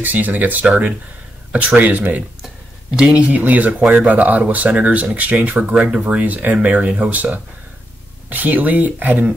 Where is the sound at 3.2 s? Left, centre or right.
Right.